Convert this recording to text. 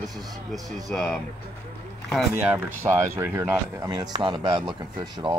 This is kind of the average size right here. Not, I mean, it's not a bad looking fish at all.